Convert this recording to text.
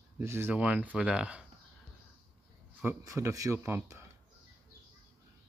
This is the one for the fuel pump.